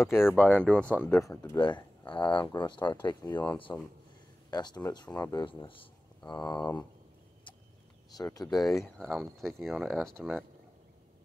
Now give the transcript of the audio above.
Okay, everybody, I'm doing something different today. I'm going to start taking you on some estimates for my business. So today I'm taking you on an estimate.